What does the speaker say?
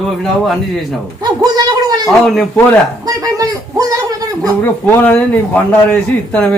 చూపినావు, అన్ని చేసినావు. అవును, నేను పోలే. నువ్వు ఫోన్ అని నేను బండారు వేసి ఇత్తనం.